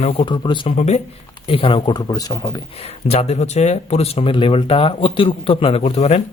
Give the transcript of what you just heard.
কঠোর পরিশ্রম হবে, এখানেও কঠোর পরিশ্রম হবে। যাদের হচ্ছে পরিশ্রমের লেভেলটা অতিরিক্ত আপনারা করতে পারেন।